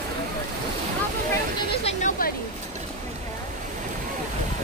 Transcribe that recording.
Right over there, there's like nobody.